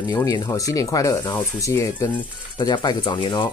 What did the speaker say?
牛年哈，新年快乐！然后除夕夜跟大家拜个早年哦。